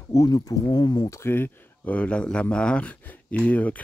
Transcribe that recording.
Où nous pourrons montrer la mare et